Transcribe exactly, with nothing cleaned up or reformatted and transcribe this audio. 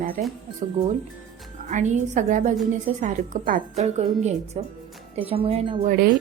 आहे असं गोल आणि सगळ्या बाजूने असं सारखं पातळ करून घ्यायचं, त्याच्यामुळे ना वडे.